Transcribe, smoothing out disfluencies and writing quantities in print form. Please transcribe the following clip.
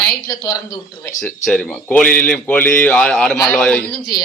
நைட்ல திறந்து விட்டுருவேன். சரிம்மா. கோழிலையும் கோழி ஆடு மாடு ஒன்றும் செய்யாது.